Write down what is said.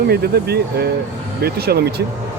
Medyada bir Betüş Hanım için.